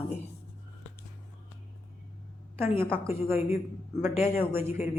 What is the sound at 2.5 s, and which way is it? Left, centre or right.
A woman's voice, centre.